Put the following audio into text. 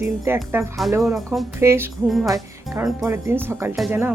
একটা ভালো রকম ফ্রেশ ঘুম হয়, কারণ পরের দিন সকালটা যেন।